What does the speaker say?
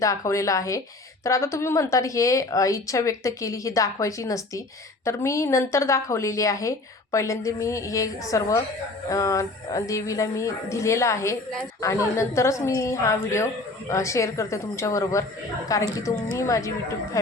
दाखवलेलं आहे. तर आता तुम्ही म्हणता हे इच्छा व्यक्त केली, ही दाखवायची नसती, तर मी नंतर दाखवलेली आहे. पहिल्यांदा मी हे सर्व देवीला मी दिलेलं आहे आणि नंतरच मी हा व्हिडिओ शेअर करते तुमच्याबरोबर, कारण की तुम्ही माझी यूट्यूब.